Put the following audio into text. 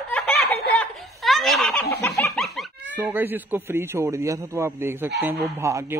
So guys इसको free छोड़ दिया था, तो आप देख सकते हैं वो भाग के।